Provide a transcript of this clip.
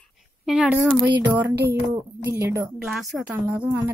ഞാൻ അടുത്ത സംഭവം ഈ ഡോറിന്റെ ഈ ഇതില്ലേ, ഗ്ലാസ് കത്താണല്ലോ, അത് നന്നായിട്ട്.